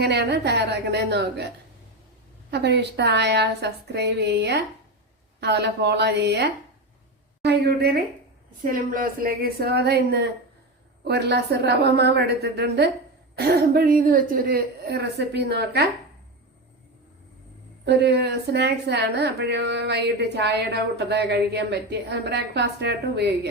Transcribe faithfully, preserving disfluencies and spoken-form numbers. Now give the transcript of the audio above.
എങ്ങനെയാണ് തയ്യാറാക്കണേന്ന് നോക്കുക. അപ്പോൾ ഇഷ്ടമായ സബ്സ്ക്രൈബ് ചെയ്യുക, അതുപോലെ ഫോളോ ചെയ്യുക. ഹായ് കൂട്ടുകാരെ, സെലിം ബ്ലോസിലേക്ക് സ്വാഗതം. ഇന്ന് ഒരു ഗ്ലാസ് റവ മാവ് എടുത്തിട്ടുണ്ട്. അപ്പോൾ ഇത് വെച്ചൊരു റെസിപ്പി നോക്കാം. ഒരു സ്നാക്സ് ആണ്. അപ്പോൾ വൈകിട്ട് ചായയുടെ കൂട്ടത്തെ കഴിക്കാൻ പറ്റി, ബ്രേക്ക്ഫാസ്റ്റ് ആയിട്ട് ഉപയോഗിക്കാം.